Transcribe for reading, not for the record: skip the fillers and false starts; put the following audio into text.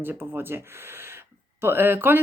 Po wodzie. Koniec.